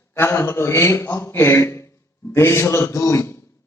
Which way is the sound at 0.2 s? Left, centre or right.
Left.